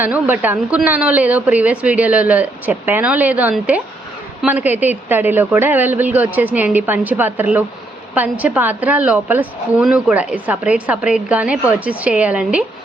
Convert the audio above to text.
But అనుకున్నానో లేదో previous వీడియోలో చెప్పానో లేదో అంతే, మనకైతే ఇత్తడిలో కూడా అవైలబుల్గా వచ్చేసినాయండి పంచపాత్రలు. పంచపాత్ర లోపల స్పూను కూడా సపరేట్ సపరేట్గానే పర్చేస్ చేయాలండి.